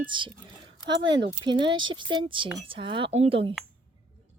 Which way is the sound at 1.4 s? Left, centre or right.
Centre.